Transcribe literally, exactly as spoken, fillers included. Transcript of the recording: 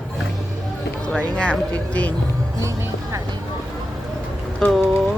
สวยงามจริง นี่นี่ค่ะนี่ ๆ โอ้